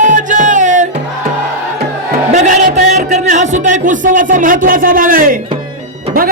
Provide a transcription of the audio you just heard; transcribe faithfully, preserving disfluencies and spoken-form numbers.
जय. बगाडा तयार करणे हा सुद्धा एक उत्सवाचा महत्वाचा भाग आहे.